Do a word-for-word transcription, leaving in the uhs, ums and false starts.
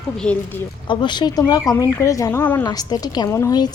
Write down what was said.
খুব হেলদিও। অবশ্যই তোমরা কমেন্ট করে জানাও আমার নাস্তাটি কেমন হয়েছে।